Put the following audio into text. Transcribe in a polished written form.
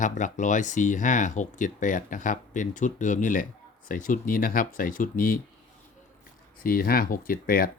ครับหลักร้อย 4 5 6 7 8 นะครับ เป็นชุดเดิมนี่แหละ ใส่ชุดนี้นะครับ ใส่ชุดนี้ 4 5 6 7 8